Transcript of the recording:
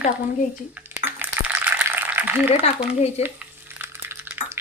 टाकून घ्यायची, जिरे टाकून घ्यायचे.